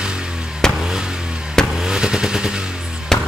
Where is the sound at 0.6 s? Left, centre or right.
Centre.